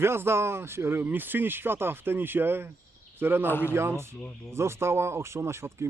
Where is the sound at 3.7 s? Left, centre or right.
Right.